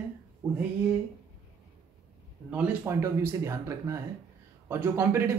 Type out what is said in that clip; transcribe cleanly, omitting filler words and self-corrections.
उन्हें ये knowledge point of view से ध्यान रखना है, और जो कॉम्पिटिटिव।